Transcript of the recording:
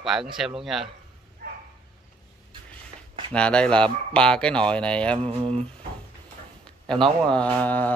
Bạn xem luôn nha. Nè, đây là ba cái nồi này em nấu.